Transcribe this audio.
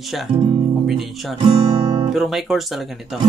Siya, combination. Pero may chords talaga nito.